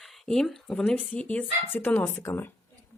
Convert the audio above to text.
І вони всі із цвітоносиками.